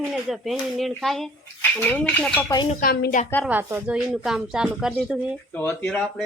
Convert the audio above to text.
જો ભેંસ નીણ ખાય અને ઉમેશના પપ્પા એનું કામ મીંડા કરવા, તો જો એનું કામ ચાલુ કરી દીધું છે. તો અત્યારે આપણે.